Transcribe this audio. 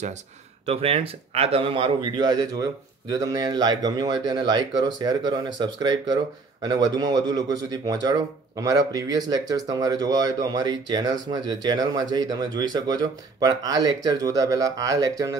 તો ફ્રેન્ડ્સ, આ તમે મારો વિડીયો આજે જોયો. જો તમને એને લાઈક ગમ્યો હોય તો એને લાઇક કરો, શેર કરો અને સબસ્ક્રાઈબ કરો અને વધુમાં વધુ લોકો સુધી પહોંચાડો. અમારા પ્રીવિયસ લેક્ચર્સ તમારે જોવા હોય તો અમારી ચેનલમાં જઈ તમે જોઈ શકો છો. પણ આ લેક્ચર જોતા પહેલાં આ લેક્ચરને